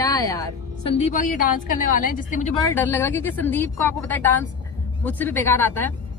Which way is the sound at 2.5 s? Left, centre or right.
Centre.